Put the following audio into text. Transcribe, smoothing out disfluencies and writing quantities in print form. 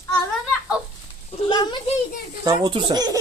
Ama ben kulağımı değdirdim. Tamam, otur sen.